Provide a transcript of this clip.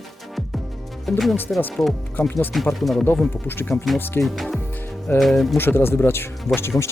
Wędrując teraz po Kampinoskim Parku Narodowym, po Puszczy Kampinoskiej, muszę teraz wybrać właściwą